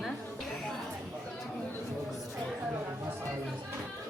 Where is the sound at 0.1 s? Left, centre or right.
Centre.